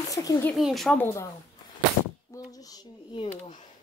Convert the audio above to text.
Freaking get me in trouble, though. We'll just shoot you.